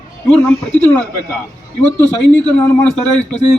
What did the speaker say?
ಇವ್ರು ನಮ್ಮ ಪ್ರತಿದಿನಗಳಾಗಬೇಕಾ? ಇವತ್ತು ಸೈನಿಕರನ್ನ ಅನುಮಾನಿಸ್ತಾರೆ.